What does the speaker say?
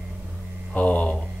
Oh.